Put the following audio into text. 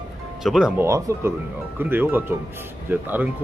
저번에 한번 왔었거든요. 근데 여기가 좀 이제 다른.